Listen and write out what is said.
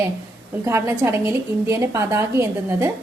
ഉദ്ഘാടന ചടങ്ങിൽ ഇന്ത്യന്റെ പതാക ഏന്തുന്നത്.